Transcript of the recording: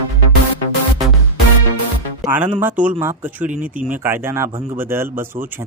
આણંદમાં તોલ માપ કચેરીની ટીમે કાયદાના ભંગ બદલ 200.